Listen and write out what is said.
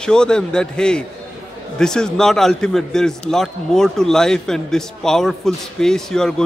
Show them that, hey, this is not ultimate. There is a lot more to life, and this powerful space you are going.